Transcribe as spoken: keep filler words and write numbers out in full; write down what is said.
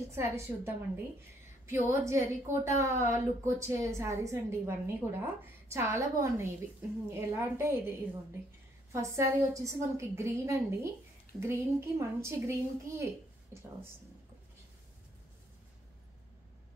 శారీస్ చూద్దామండి. Pure జెరీకోట look వచ్చే శారీస్ అండి ఇవన్నీ కూడా. చాలా బాగున్నాయి ఇవి. ఎలా అంటే ఇది ఇదిగోండి, ఫస్ట్ శారీ వచ్చేసి మనకి గ్రీన్ అండి. గ్రీన్కి మంచి గ్రీన్కి ఇట్లా వస్తుంది.